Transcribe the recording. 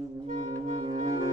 (no speech)